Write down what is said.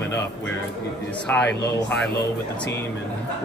Up where it's high, low, high, low with the team, and